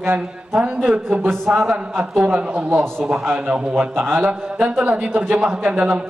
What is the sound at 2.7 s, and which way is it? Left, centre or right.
Speech, right.